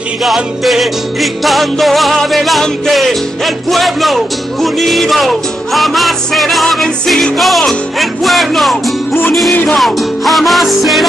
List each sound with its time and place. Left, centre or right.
0.2 s music: centre
9.5 s music: left
9.8 s music: centre